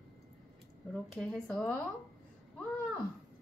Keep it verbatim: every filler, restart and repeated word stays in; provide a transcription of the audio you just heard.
이렇게 해서 와.